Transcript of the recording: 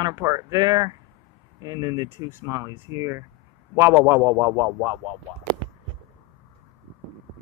Counterpart there, and then the two smallies here. Wow, wow, wow, wow, wow, wow, wow, wow, wow.